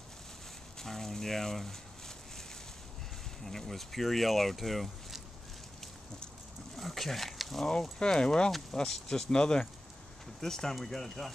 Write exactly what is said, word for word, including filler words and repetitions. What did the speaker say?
Ireland, yeah. And it was pure yellow too. Okay. Okay, well, that's just another. But this time we got a duck.